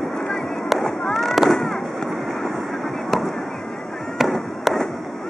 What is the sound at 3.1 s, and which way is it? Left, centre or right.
Fireworks, centre.